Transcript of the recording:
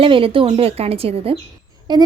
വെയിലത്ത് കൊണ്ട് വെക്കുകയാണ് ചെയ്തത്. എന്നിട്ട്.